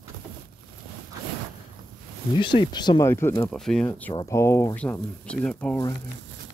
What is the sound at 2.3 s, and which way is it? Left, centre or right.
Speech, centre.